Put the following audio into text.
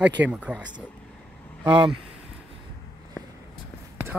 I came across it.